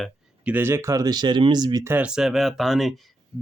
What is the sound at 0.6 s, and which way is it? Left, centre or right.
Speech, right.